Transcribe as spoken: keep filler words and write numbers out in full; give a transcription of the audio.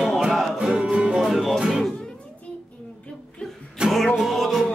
On la retrouve devant tous. Titi, gloup gloup. Tout le monde.